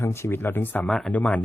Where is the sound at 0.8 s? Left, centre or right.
Centre.